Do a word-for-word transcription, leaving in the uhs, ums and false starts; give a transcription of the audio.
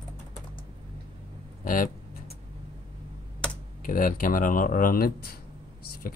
App. كده الكاميرا رنت، بس فكرة.